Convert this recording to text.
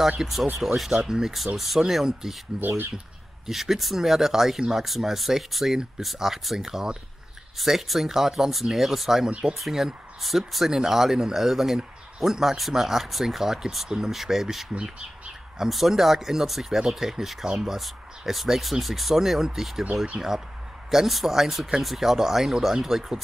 Gibt es auf der Ostalb einen Mix aus Sonne und dichten Wolken. Die Spitzenwerte reichen maximal 16 bis 18 Grad. 16 Grad waren es in Neresheim und Bopfingen, 17 in Aalen und Ellwangen und maximal 18 Grad gibt es rund um Schwäbisch Gmünd. Am Sonntag ändert sich wettertechnisch kaum was. Es wechseln sich Sonne und dichte Wolken ab. Ganz vereinzelt kann sich auch der ein oder andere kurze